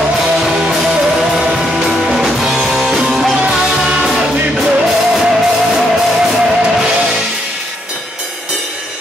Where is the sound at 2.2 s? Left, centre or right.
Centre.